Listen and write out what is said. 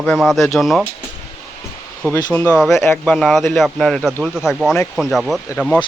হবে মাদের জন্য, খুবই সুন্দরভাবে একবার নাড়া দিলে আপনার এটা দুলতে থাকবে অনেকক্ষণ যাবত। এটা।